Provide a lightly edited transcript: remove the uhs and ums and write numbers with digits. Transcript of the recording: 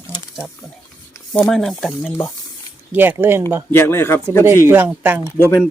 เอาจับอันนี้บ่มานำกันแม่นบ่ แยกเลยแม่นบ่ แยกเลยครับ สิบ่ได้เปลืองตังค์ บ่แม่น